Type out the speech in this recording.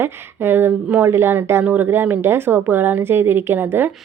മോൾഡിലാണ് കേട്ടോ. 100 ഗ്രാമിന്റെ സോപ്പുകളാണ് ചെയ്തിരിക്കുന്നത്.